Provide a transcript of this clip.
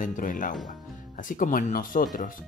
Dentro del agua. Así como en nosotros.